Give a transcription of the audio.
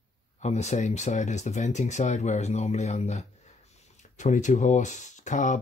on the same side as the venting side, whereas normally on the 22 horse carb